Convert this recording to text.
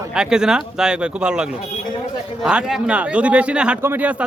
1 KG না? যাই হোক ভাই, খুব ভালো লাগলো। হাট না যদি বেশি না হাট কমিটি আছে।